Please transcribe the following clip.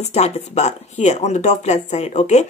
Status bar here on the top left side. Okay.